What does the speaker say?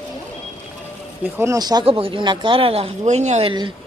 Mejor no saco porque tiene una cara la dueña del...